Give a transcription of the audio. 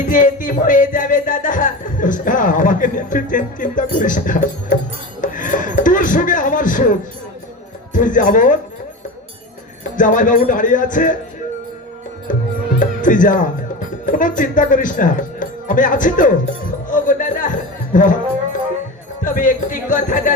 যে এতিম হয়ে যাবে দাদা। জোৎস্না, আমাকে নিয়ে তুই চিন্তা করিস না, তোর সুখে আমার সুখ। তুই যাব, জামাইবাবু দাঁড়িয়ে আছে, তুই যা, কোনো চিন্তা করিস না, আমি আছি তো। ওগো দাদা, বল। তবে একটি কথা।